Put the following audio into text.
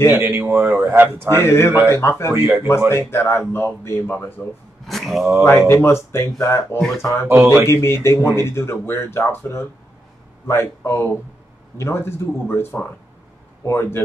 Meet anyone or have the time to do that. My thing. My family must think that I love being by myself. Like they must think that all the time. They want me to do the weird jobs for them. Like, oh, you know what? Just do Uber. It's fine. Or just.